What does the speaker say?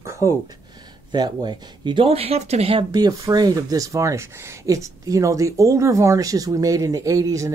Coat that way. You don't have to be afraid of this varnish. It's, you know, the older varnishes we made in the 80s and